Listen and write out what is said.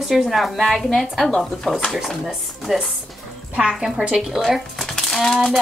And our magnets. I love the posters in this pack in particular. And